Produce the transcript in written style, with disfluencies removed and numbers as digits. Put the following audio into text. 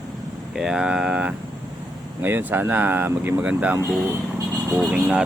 Kaya ngayon sana maging maganda ang booking natin.